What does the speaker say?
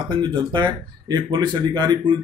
आतंक जो चलता है, एक पुलिस अधिकारी पूरी।